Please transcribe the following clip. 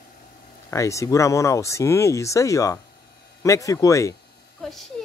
Aí, segura a mão na alcinha, isso aí, ó. Como é que ficou aí? Ficou chique.